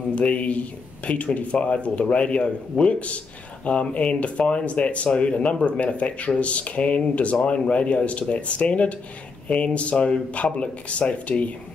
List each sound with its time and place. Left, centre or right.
0.1 s speech: left